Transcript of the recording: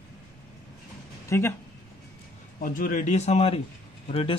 ठीक है। और जो रेडियस हमारी, रेडियस।